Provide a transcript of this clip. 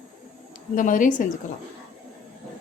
இந்த மாதிரியும் செஞ்சுக்கலாம்.